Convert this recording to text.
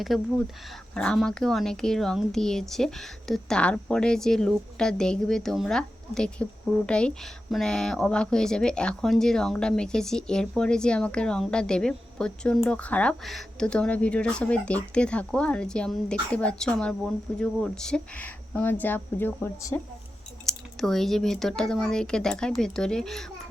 ভূত, আর আমাকেও অনেকেই রং দিয়েছে। তো তারপরে যে লুকটা দেখবে তোমরা, দেখে পুরোটাই মানে অবাক হয়ে যাবে। এখন যে রংটা মেখেছি, এরপরে যে আমাকে রংটা দেবে প্রচণ্ড খারাপ। তো তোমরা ভিডিওটা সবাই দেখতে থাকো। আর যে দেখতে পাচ্ছ আমার বোন পুজো করছে, আমার যা পুজো করছে। তো এই যে ভেতরটা তোমাদেরকে দেখাই, ভেতরে।